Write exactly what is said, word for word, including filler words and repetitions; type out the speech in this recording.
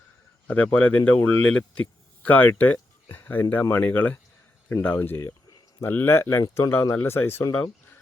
അതേപോലെ ഇതിന്റെ ഉള്ളിൽ തിക്കായിട്ട് അതിന്റെ മണികൾ ഉണ്ടാവും ചെയ്യും. നല്ല ലെങ്ത്തും ഉണ്ടാവും, നല്ല സൈസും ഉണ്ടാവും.